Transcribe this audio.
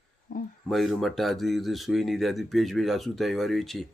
மயிறு மட்டை அது இது சுயநீதி அது பேசி பேசி அசுத்தாய் வர வச்சு.